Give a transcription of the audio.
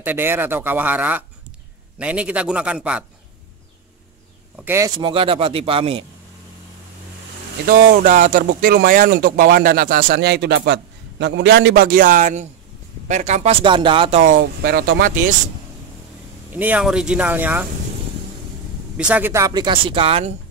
TDR atau Kawahara. Nah, ini kita gunakan 4. Oke, semoga dapat dipahami. Itu udah terbukti lumayan untuk bawaan dan atasannya itu dapat. Nah, kemudian di bagian per kampas ganda atau per otomatis, ini yang originalnya bisa kita aplikasikan.